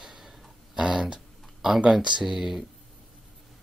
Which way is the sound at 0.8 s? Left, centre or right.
Right.